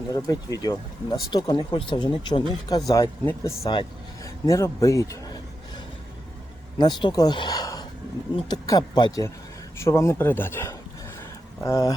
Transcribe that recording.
Не робити відео. Настільки не хочеться вже нічого не казати, не писати, не робити. Настільки, ну, така апатія, що вам не передати.